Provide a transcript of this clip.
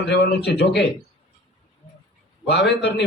રહેવાનું છે. જોકે વાવેતરની.